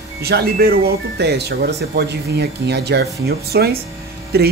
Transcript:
Já liberou o autoteste. Agora você pode vir aqui em adiar fim opções, 3